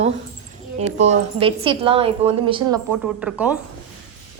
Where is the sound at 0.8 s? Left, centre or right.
Right.